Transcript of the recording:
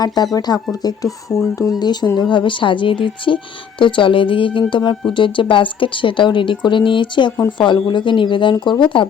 আর তারপরে ঠাকুরকে একটু ফুল টুল দিয়ে সুন্দরভাবে সাজিয়ে দিচ্ছি। তো চলো এদিকে কিন্তু আমার পুজোর যে বাস্কেট সেটাও রেডি করে নিয়েছি। এখন ফলগুলোকে নিবেদন করব, তারপর।